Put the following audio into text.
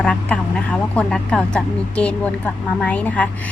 รักเก่านะคะ ว่าคนรักเก่าจะมีเกณฑ์วนกลับมาไหมนะคะ